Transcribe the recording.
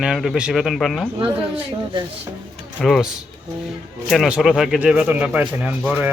একটু বেশি বেতন পান না? 200, 150। রোজ? কেন ছোট থাকে যে বেতনটা পাইতেন, এখন বড়।